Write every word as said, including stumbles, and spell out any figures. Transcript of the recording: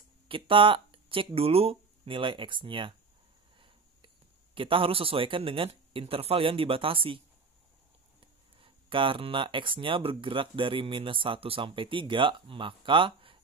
Kita cek dulu nilai X-nya. Kita harus sesuaikan dengan interval yang dibatasi. Karena X-nya bergerak dari minus satu sampai tiga, maka